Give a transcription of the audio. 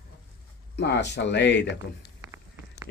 মাশাআল্লাহ, এই দেখুন।